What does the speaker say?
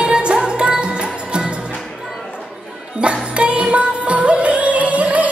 झुम्का। नाकैमा।